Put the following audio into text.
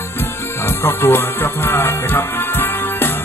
ครอบครัวเจ้าภาพนะครับ